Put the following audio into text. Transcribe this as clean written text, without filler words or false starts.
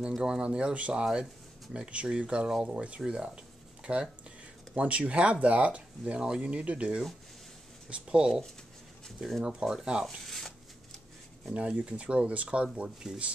And then going on the other side, making sure you've got it all the way through that. Okay? Once you have that, then all you need to do is pull the inner part out. And now you can throw this cardboard piece.